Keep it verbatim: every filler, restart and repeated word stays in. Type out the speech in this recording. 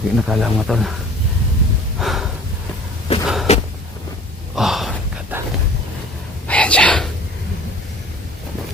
Hindi nakala, mga tol. Oh my God. Ayan siya.